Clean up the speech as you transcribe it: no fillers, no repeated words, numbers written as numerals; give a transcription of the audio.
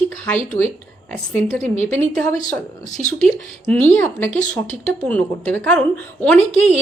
Height weight সেন্টারে মেপে নিতে হবে শিশুটির, নিয়ে আপনাকে সঠিকটা পূর্ণ করতে হবে। কারণ অনেকেই